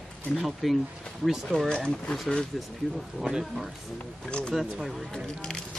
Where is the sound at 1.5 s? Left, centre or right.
Centre.